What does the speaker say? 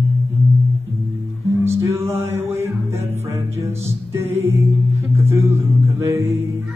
Still I await that frabjous day, Cthulhu Kalay.